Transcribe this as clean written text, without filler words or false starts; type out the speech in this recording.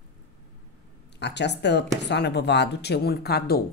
Această persoană vă va aduce un cadou.